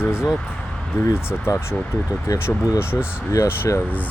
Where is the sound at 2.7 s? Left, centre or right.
Left.